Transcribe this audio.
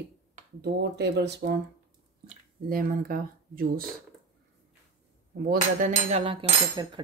2 table spoon lemon का juice, बहुत ज़्यादा नहीं डालना क्योंकि फिर।